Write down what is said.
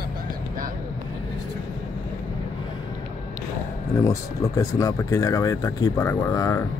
Tenemos lo que es una pequeña gaveta aquí para guardar.